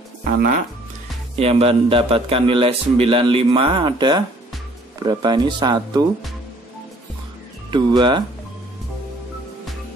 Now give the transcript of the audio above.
Anak. Yang mendapatkan nilai 95 ada berapa ini? 1, 2,